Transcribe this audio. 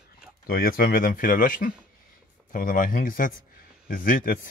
So, jetzt werden wir den Fehler löschen. Das haben wir mal hingesetzt. Ihr seht, jetzt.